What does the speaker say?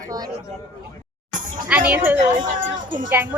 อันนี้คือกลุ่มแก๊ง